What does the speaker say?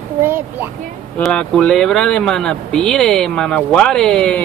Culebra. La culebra de Manapire, Managuare.